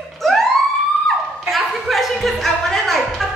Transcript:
Ask a question because I want to like.